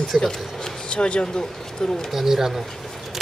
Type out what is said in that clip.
強かったよ。チャージドロー。バニラの。